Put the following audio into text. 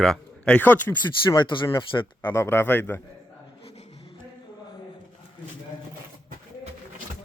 Ej, chodź mi przytrzymaj to, żebym ja wszedł. A dobra, wejdę.